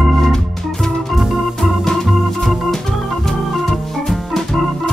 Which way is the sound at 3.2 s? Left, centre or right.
Centre.